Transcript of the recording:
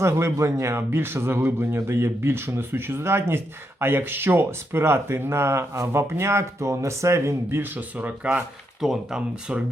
Заглиблення, більше заглиблення дає більшу несучу здатність, а якщо спирати на вапняк, то несе він більше 40 тонн, там.